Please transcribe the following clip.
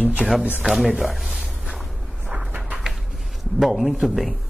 Gente rabiscar melhor. Bom, muito bem.